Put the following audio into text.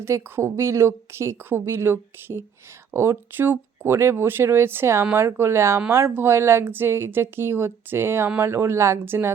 খুবই লক্ষ্মী, খুবই লক্ষ্মী। ও চুপ করে বসে রয়েছে আমার কোলে। আমার ভয় লাগছে এটা কি হচ্ছে, আমার ওর লাগছে না।